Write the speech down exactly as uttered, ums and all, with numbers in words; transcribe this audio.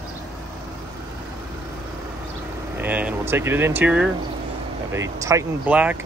And we'll take you to the interior. Have a Titan black.